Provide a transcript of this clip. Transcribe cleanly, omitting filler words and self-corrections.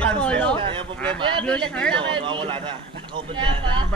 Polo. Kaya problema. Blue shirt. Wala na. Open na.